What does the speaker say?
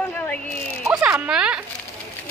Enggak lagi. Oh, sama.